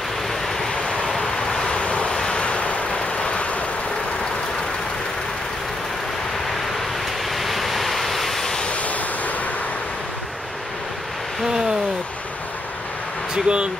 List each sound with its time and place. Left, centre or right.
0.7 s vehicle: left
1.1 s waves: centre; by 2.1 s left
2.1 s vehicle: left
7.3 s waves: centre
8.6 s waves: left
13.3 s speech: right